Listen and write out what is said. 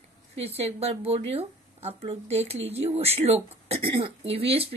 फिर से एक बार बोल रही हूँ, आप लोग देख लीजिए वो श्लोक। EVS।